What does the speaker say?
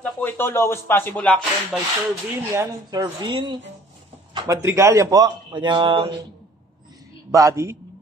Na po ito, lowest possible action by Sir Vin. Yan, Sir Vin Madrigal, yan po. Kanyang body.